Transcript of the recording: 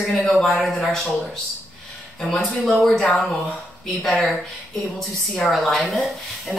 Are going to go wider than our shoulders. And once we lower down, we'll be better able to see our alignment. And